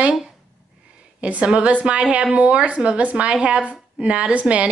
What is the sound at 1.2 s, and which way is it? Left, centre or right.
A woman's voice, right.